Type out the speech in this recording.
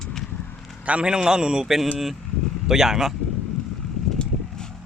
ทำให้น้องๆหนูๆเป็น ตัวอย่างเนาะ